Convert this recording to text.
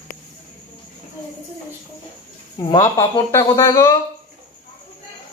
মা, পাঁপড়টা কোথায় গো?